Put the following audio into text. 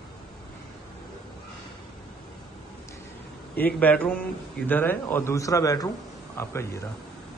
एक बेडरूम इधर है और दूसरा बेडरूम आपका ये रहा।